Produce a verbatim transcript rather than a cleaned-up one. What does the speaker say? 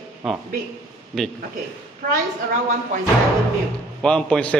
うん。 Big. Big. Okay. Price around one point seven mil. ワンポイントセブン。